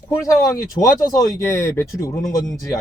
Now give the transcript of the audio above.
콜 상황이 좋아져서 이게 매출이 오르는 건지.